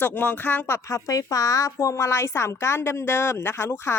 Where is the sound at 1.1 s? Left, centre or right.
Left.